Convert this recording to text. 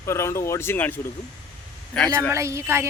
ഒരു റൗണ്ട് ഓടിച്ചും കാണിച്ചു കൊടുക്കും. എന്തായാലും നമ്മളെ ഈ കാര്യം.